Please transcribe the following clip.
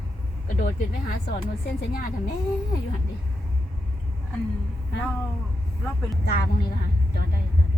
กระโดดขึ้นไปหาสอนนุชเส้นสัญญาทำแม่อยู่หันดิ อันเราเป็น ตาตรงนี้ละค่ะจอดได้จอดได้